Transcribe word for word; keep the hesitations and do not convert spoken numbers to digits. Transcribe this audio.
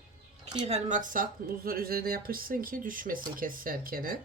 Ki hani maksat muzlar üzerine yapışsın ki düşmesin keserken.